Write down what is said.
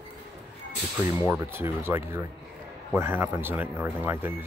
It's pretty morbid too. It's like you're like, what happens in it and everything like that.